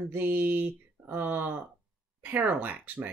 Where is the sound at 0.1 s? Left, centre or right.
Right.